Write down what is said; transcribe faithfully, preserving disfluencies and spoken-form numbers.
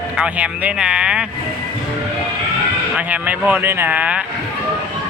เอาแฮมด้วยนะ เอาแฮมไม่พ่อด้วยนะ